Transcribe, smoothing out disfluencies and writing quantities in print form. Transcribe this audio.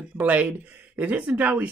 Blade. It isn't always